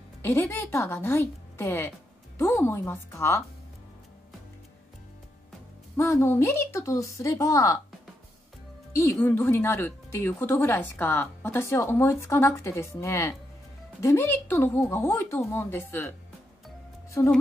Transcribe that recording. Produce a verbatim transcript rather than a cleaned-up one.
エレベーターがないってどう思いますか？まあ、あのメリットとすればいい運動になるっていうことぐらいしか私は思いつかなくてですね、デメリットの方が多いと思うんです。その